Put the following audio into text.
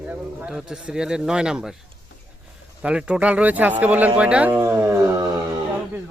এটা হচ্ছে সিরিয়ালের 9 নাম্বার। তাহলে টোটাল রয়েছে আজকে বললেন কয়টা? 13 পিস।